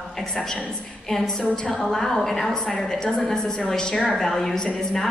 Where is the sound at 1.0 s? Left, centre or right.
Centre.